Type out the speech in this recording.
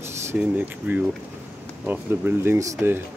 Scenic view of the buildings there.